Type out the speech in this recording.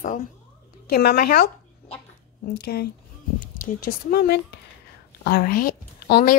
Okay, Mama help? Yep. Okay. Okay, just a moment. All right. Only